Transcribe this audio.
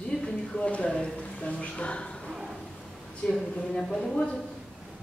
Дико не хватает, потому что техника меня подводит.